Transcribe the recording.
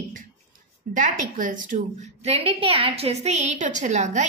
That equals to రెండింటిని add చేస్తే 8 వచ్చేలాగా.